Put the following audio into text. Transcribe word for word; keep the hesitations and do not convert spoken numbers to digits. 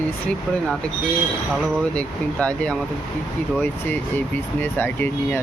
Skip করে না দেখে ভালোভাবে দেখবেন, তাইলে আমাদের কি কি রয়েছে এই বিজনেস আইডিয়া নিয়ে।